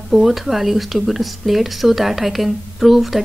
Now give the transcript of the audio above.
Both values to be displayed so that I can prove the